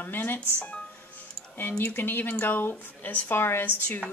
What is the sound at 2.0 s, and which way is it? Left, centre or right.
A woman's voice, left.